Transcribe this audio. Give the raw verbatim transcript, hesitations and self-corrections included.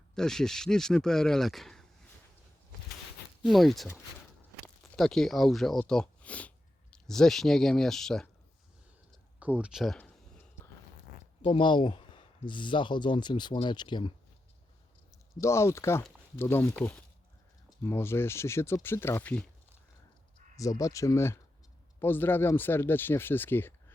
Też jest śliczny P R L-ek. No i co? W takiej aurze oto, ze śniegiem jeszcze. Kurczę. Pomału z zachodzącym słoneczkiem do autka, do domku. Może jeszcze się co przytrafi. Zobaczymy. Pozdrawiam serdecznie wszystkich.